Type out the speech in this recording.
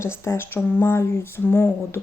Через те, що мають змогу.